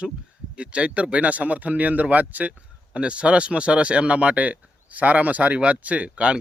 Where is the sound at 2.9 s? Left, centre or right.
Right.